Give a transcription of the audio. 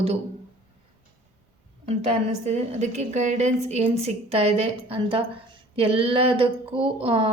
ಅಂತ ಅನ್ನಿಸ್ತಿದೆ. ಅದಕ್ಕೆ ಗೈಡೆನ್ಸ್ ಏನು ಸಿಗ್ತಾ ಇದೆ ಅಂತ ಎಲ್ಲದಕ್ಕೂ.